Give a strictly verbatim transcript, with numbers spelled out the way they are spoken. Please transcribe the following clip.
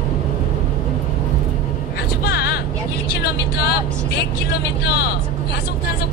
아주방 일 킬로미터 앞 백 킬로미터 과속 단속.